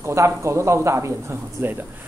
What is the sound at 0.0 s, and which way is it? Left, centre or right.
A woman's voice, right.